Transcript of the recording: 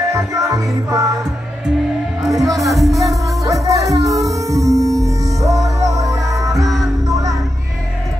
Arriba la sierra. Solo labrando la tierra.